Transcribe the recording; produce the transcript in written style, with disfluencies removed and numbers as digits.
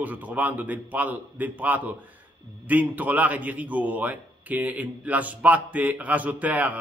Trovando Del Prato dentro l'area di rigore che la sbatte rasoterra.